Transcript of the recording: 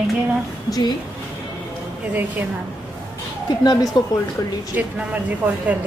Ma'am. जी। ये देखिए ma'am, कितना भी इसको फोल्ड कर लीजिए, जितना मर्जी फोल्ड कर।